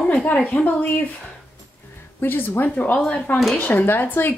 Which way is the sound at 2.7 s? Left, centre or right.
Left.